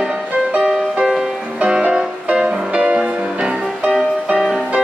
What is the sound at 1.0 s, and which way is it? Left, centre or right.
Music, centre.